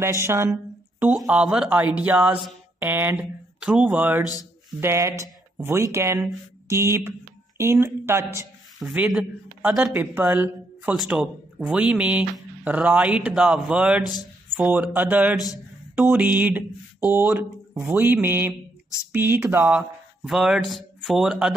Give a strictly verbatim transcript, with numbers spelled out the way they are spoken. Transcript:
Expression to our ideas and through words that we can keep in touch with other people full stop. We may write the words for others to read or we may speak the words for others.